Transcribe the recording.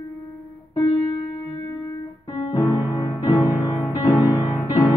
(no speech)